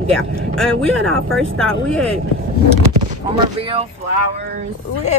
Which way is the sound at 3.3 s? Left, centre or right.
Centre.